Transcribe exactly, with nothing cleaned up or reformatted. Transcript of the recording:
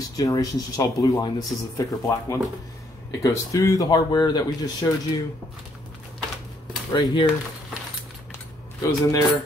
Generations, you saw blue line. This is a thicker black one. It goes through the hardware that we just showed you right here. Goes in there.